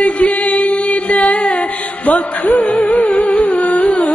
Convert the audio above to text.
Sevgiyle bakıp.